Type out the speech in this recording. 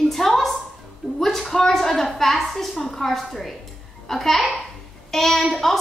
And tell us which cars are the fastest from Cars 3, okay? And also,